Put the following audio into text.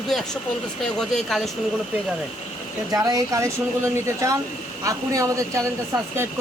শুধু 150 টাকা গজে এই কালেকশনগুলো পেয়ে যাবেন। তো যারা এই কালেকশনগুলো নিতে চান, এখনই আমাদের চ্যানেলটা সাবস্ক্রাইব।